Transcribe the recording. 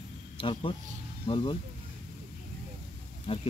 তারপর বল বল, আর কি।